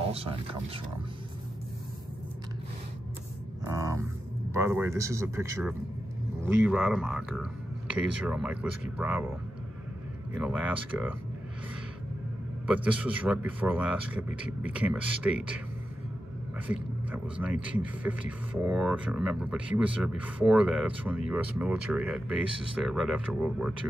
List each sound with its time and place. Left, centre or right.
0.0 s speech: centre
3.6 s a sound: centre
4.6 s speech: centre
10.4 s speech: centre
12.6 s speech: centre
16.6 s speech: centre